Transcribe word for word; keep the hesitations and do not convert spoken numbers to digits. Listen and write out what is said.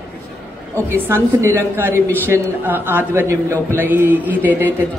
Okay, Sant Nirankari machine ఆ, ఆధ్వర్యం లోపల ఈ ఇది ఏదైతే.